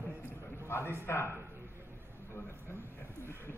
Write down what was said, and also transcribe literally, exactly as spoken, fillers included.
Khalistan.